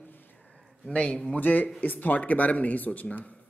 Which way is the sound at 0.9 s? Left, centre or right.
Left.